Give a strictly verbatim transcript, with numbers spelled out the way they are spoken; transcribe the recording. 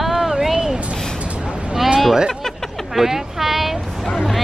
Oh, right. I What? went to Marukai.